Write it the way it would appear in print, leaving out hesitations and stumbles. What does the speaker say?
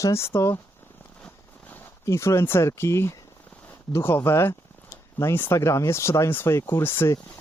Często influencerki duchowe na Instagramie sprzedają swoje kursy.